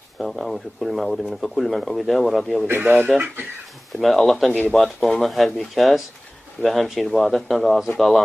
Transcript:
Deməli, Allahdan qeyri ibadət olunan hər bir kəs və həmçinin ibadətlə razı qalan.